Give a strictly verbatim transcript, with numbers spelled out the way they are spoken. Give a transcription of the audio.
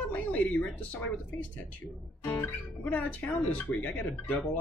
Landlady, you rent to somebody with a face tattoo. I'm going out of town this week. I got a double.